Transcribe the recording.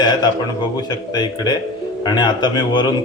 आहेत, आपण बघू शकता इकडे. आणि आता मी वरून.